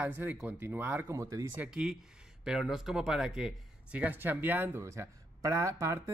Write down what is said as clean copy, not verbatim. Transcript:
De continuar, como te dice aquí, pero no es como para que sigas chambeando, o sea, parte.